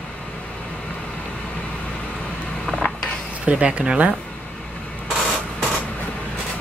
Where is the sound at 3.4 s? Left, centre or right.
Right.